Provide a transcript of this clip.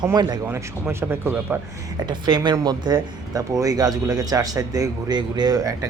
সময় লাগে, অনেক সময় সাপেক্ষ ব্যাপার। একটা ফ্রেমের মধ্যে তারপর ওই গাছগুলোকে চার সাইড দিয়ে ঘুরিয়ে ঘুরিয়ে একটা।